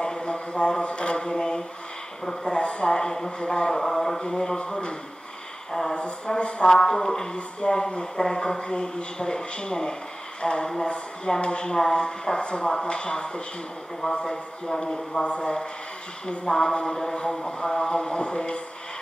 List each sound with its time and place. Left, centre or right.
0.0 s a sound: left
0.8 s mantra: left
2.4 s a man's voice: left
5.7 s a man's voice: centre
5.9 s speech: left
6.7 s a man's voice: left
7.6 s speech: left
8.2 s a man's voice: left
14.8 s speech: centre
15.2 s speech: left
16.4 s a man's voice: left